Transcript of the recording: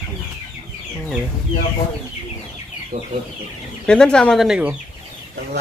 Nggih. Pinten sak manten niku?